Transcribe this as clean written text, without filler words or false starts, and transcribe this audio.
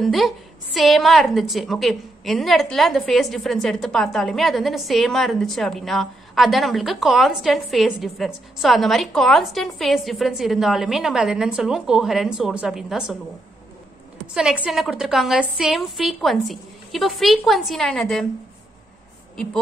வந்து சேமா இருந்துச்சு. ஓகே, எந்த இடத்துல அந்த ஃபேஸ் டிஃபரன்ஸ் எடுத்து பார்த்தாலுமே அது வந்து சேமா இருந்துச்சு அப்படின்னா அதான் நம்மளுக்கு constant face difference. So அந்த மாதிரி constant face difference இருந்தாலுமே நம்ம அதை என்னன்னு சொல்லுவோம்? கோஹரன்ட் சோர்ஸ் அப்படின்னு தான் சொல்லுவோம். ஸோ நெக்ஸ்ட் என்ன கொடுத்துருக்காங்க? Same frequency. இப்போ ஃப்ரீக்வன்சினா என்னது? இப்போ